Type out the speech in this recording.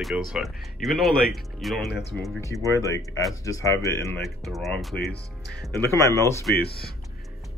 Like it was hard. Even though like you don't really have to move your keyboard, like I have to just have it in like the wrong place. And look at my mouse space.